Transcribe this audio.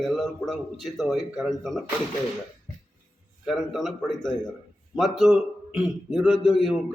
ಎಲ್ಲರೂ ಕೂಡ ಉಚಿತವಾಗಿ ಕರೆಂಟನ್ನು ಪಡಿತಾ ಇದ್ದಾರೆ, ಕರೆಂಟನ್ನು ಪಡಿತಾ ಇದ್ದಾರೆ. ಮತ್ತು ನಿರುದ್ಯೋಗಿ ಯುವಕರು.